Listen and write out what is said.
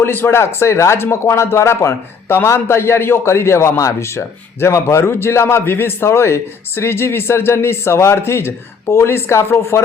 Police વડા અક્ષય રાજ મકવાણા દ્વારા પણ તમામ તૈયારીઓ કરી દેવામાં આવી છે. જેમાં ભરૂચ જિલ્લામાં વિવિધ સ્થળોએ શ્રીજી વિસર્જનની સવારથી જ પોલીસ કાફલો ફરજ.